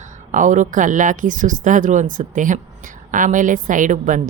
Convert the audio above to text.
ಅವರು ಕಲ್ಲಾಕಿ ಸುಸ್ತಾದರು ಅನಿಸುತ್ತೆ. ಆಮೇಲೆ ಸೈಡಿಗೆ ಬಂದು.